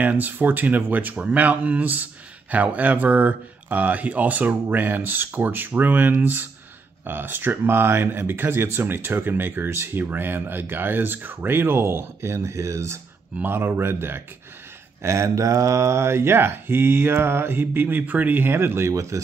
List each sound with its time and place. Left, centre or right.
0.0 s speech: right
13.4 s speech: right
15.0 s speech: right